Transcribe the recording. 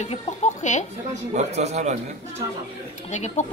이렇게 퍽퍽해? 엽자 살 아니야? 되게 퍽퍽.